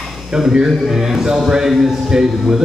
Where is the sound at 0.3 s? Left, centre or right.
Centre.